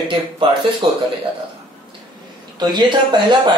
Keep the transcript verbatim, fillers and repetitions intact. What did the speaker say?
Part से score कर ले जाता था। तो ये था पहला।